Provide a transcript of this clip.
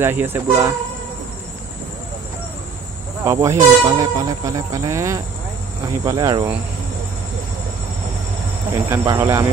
আহি আছে পুৰা। পাব আহি আৰু পালে পালে পালে পালে, আহি পালে আৰু ট্ৰেইনখন পাৰ হ'লে আমি।